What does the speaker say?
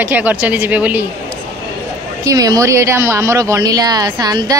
ଅପେକ୍ଷା କରିଛନ୍ତି ଯିବେ ବୋଲି। କି ମେମୋରି ଏଇଟା ଆମର ବନିଲା ଶାନଦାର।